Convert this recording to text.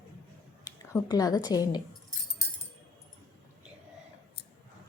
Hook లాగా చేయండి.